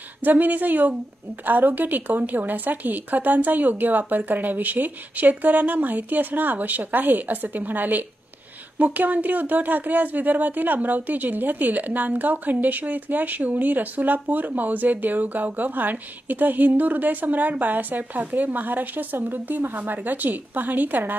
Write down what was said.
जमिनीचं आरोग्य टिकवून ठेवण्यासाठी खतांचा योग्य वापर करण्याविषयी शेतकऱ्यांना माहिती असणं आवश्यक आहे, असं ते म्हणाले. मुख्यमंत्री उद्धव ठाकरे आज विदर्भातील अमरावती जिल्ह्यातील नांदगाव खंडेश्वर इथल्या शिवणी रसुलापूर मौजे देऊळगाव गव्हाण इथं हिंदू हृदय सम्राट बाळासाहेब ठाकरे महाराष्ट्र समृद्धी महामार्गाची पाहणी करणार.